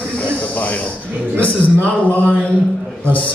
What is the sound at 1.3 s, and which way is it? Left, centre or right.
A man's voice, left.